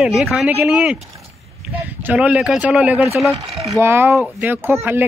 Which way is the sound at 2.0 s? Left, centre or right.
Right.